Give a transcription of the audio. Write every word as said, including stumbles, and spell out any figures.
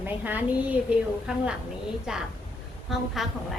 ไหมคะนี่วิวข้างหลังนี้จาก ห้องพักของ